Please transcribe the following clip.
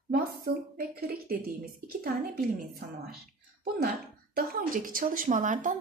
Watson ve Crick dediğimiz iki tane bilim insanı var. Bunlar daha önceki çalışmalardan